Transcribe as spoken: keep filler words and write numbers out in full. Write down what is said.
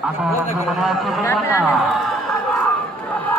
Atau.